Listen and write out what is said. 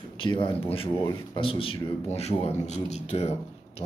Kéran, bonjour. Je passe aussi le bonjour à nos auditeurs.